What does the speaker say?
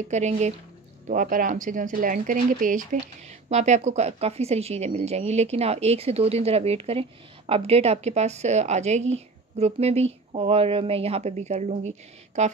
करेंगे तो आप आराम से जो से लैंड करेंगे पेज पे, वहाँ पे आपको काफ़ी सारी चीज़ें मिल जाएंगी। लेकिन आप 1 से 2 दिन ज़रा वेट करें, अपडेट आपके पास आ जाएगी ग्रुप में भी और मैं यहाँ पे भी कर लूँगी। काफ़ी।